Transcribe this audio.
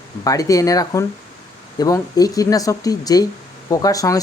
বাড়িতে এনে রাখুন এবং এই কীটনাশকটি যেই পোকার।